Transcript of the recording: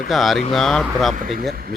அருமையான ப்ராப்பர்ட்டிங்க.